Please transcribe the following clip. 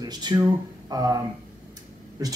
There's two